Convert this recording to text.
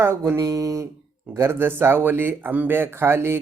मागुनी. गर्द सावली आंब्याखाली.